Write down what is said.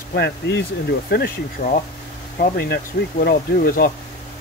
Plant these into a finishing trough. Probably next week what I'll do is I'll